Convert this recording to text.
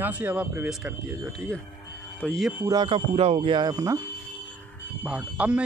यहाँ से हवा प्रवेश करती है जो, ठीक है। तो ये पूरा का पूरा हो गया है अपना भाग। अब मैं